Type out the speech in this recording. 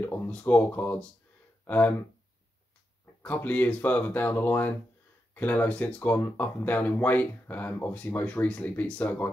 On the scorecards. A couple of years further down the line, Canelo's since gone up and down in weight. Obviously, most recently beat Sergey.